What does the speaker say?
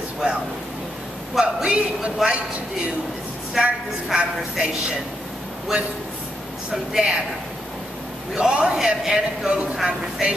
As well. What we would like to do is to start this conversation with some data. We all have anecdotal conversations.